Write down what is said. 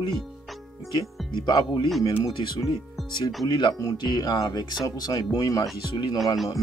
Li. Ok, li pa pou li, men l moute sou li. Si l pou li, l ap moute avèk 100% e bon imaj li sou li nòmalman.